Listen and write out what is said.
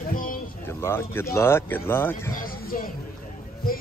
Good luck, good luck, good luck.